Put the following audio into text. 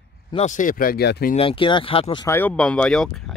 Na, szép reggelt mindenkinek, hát most már jobban vagyok.